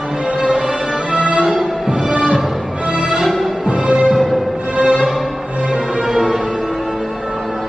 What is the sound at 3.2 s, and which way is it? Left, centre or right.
Music, centre.